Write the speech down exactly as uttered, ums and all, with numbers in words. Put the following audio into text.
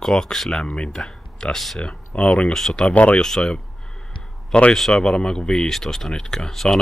Kaksi lämmintä tässä ja auringossa tai varjossa jo varjossa on varmaan kuin viisitoista nytkään. Saa.